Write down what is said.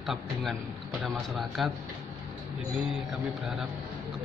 Tabungan kepada masyarakat ini kami berharap.